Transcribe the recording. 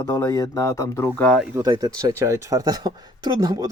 Dole jedna, tam druga i tutaj te trzecia i czwarta. To trudno było.